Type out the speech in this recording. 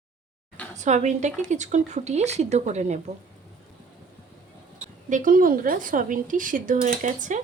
সয়াবিনটাকে কিছুক্ষণ ফুটিয়ে সিদ্ধ করে নেব। দেখুন বন্ধুরা, সয়াবিনটি সিদ্ধ হয়ে গেছে।